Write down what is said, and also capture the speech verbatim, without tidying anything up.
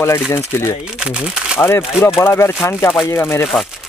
वाला डिजाइन के लिए। अरे पूरा बड़ा बैर छान के आप आइएगा मेरे पास।